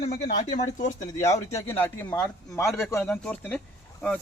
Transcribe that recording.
ನಿಮಗೆ ನಾಟಿ ಮಾಡಿ ತೋರಿಸ್ತೀನಿ, ಇದು ಯಾವ ರೀತಿಯಾಗಿ ನಾಟಿ ಮಾಡಬೇಕು ಅನ್ನೋದನ್ನು ತೋರಿಸ್ತೀನಿ.